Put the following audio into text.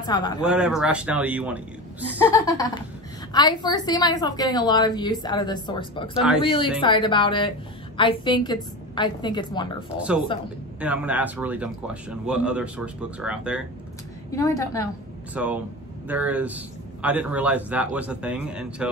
How that whatever rationale you want to use. I foresee myself getting a lot of use out of this Srcbook, so I'm really excited about it. I think it's wonderful. So, and I'm going to ask a really dumb question. What other source books are out there? You know, I don't know. So there is, I didn't realize that was a thing until